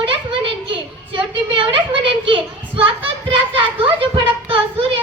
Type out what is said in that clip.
एवढंच म्हणेन की स्वातंत्र्याचा ध्वज फडकतो सूर्य.